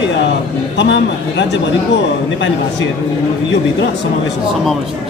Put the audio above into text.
तमाम राज्यभरिको नेपाली भाषीहरू यो भित्र समावेश हुन्छ। समावेश।